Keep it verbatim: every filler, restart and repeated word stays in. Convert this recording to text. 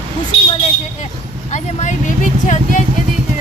ખુશી મળે છે. એ આજે મારી બેબી જ છે, અત્યારે જ એની.